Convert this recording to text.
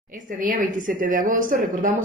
Este día 27 de agosto recordamos